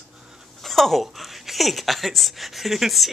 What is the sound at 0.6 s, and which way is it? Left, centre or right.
Speech, centre.